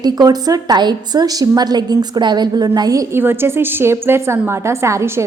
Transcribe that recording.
Petticoats, tights, shimmer leggings కూడా available ఉన్నాయి. ఇవి వచ్చేసి షేప్ వేర్స్ అనమాట, శారీ షేప్.